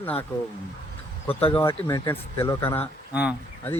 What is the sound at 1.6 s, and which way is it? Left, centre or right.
Speech, centre.